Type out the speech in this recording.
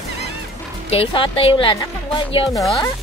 Chị kho tiêu là nó không có vô nữa.